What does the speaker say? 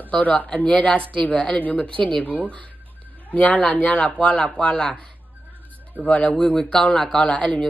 တော့အမြဲတမ်း stable အဲ့လိုမျိုးမဖြစ်နေဘူး။များလာများလာပွားလာပွားလာဘာလဲဝင်ငွေကောင်းလာကောင်းလာအဲ့လိုမျိုး။